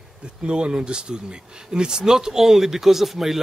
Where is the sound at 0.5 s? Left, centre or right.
Right.